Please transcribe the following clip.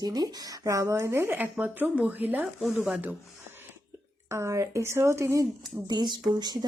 তিনি রামায়ণের একমাত্র মহিলা অনুবাদক। আর এছাড়াও তিনি দ্বিজ বংশীদাস।